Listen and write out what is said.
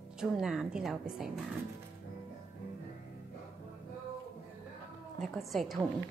ชุ่มน้ำที่เราไปใส่น้ำ แล้วก็ใส่ถุง